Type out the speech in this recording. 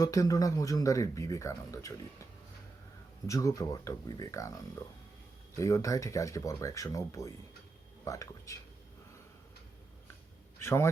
সত্যেন্দ্রনাথ মজুমদারের বিবেকানন্দ চরিত, যুগপ্রবর্তক বিবেকানন্দ। এই অধ্যায় থেকে আজকে পর্ব 190 পাঠ করছি। সমাজ।